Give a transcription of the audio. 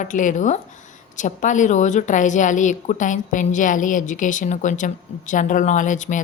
లేదు. చెప్పాలి, రోజు ట్రై చేయాలి, ఎక్కువ టైం స్పెండ్ చేయాలి ఎడ్యుకేషన్ కొంచెం జనరల్ నాలెడ్జ్ మీద.